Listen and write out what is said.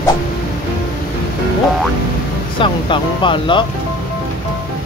哦，上挡板了。